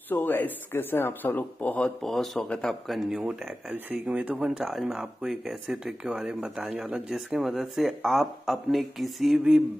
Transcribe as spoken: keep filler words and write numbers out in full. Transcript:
So guys, कैसे हैं आप सब लोग। बहुत बहुत स्वागत है आपका new take LC में। तो फ्रेंड्स, आज मैं आपको एक ऐसे ट्रिक के बारे में बताने वाला हूँ जिसके मदद से आप अपने किसी भी।